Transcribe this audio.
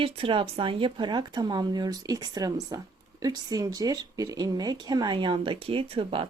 Bir trabzan yaparak tamamlıyoruz ilk sıramızı. 3 zincir, bir ilmek, hemen yandaki tığ.